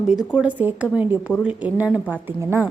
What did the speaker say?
இது கூட சேர்க்க வேண்டிய பொருள் என்னன்னு பார்த்தீங்கன்னா,